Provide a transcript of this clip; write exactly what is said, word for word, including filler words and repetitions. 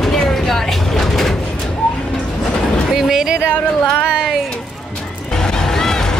There we got it. We made it out alive.